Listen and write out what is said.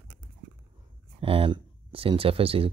And since Fs is